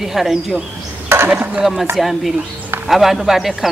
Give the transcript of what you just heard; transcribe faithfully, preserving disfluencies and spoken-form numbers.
Hara ndio madiku gamazia mbere abandu badeka.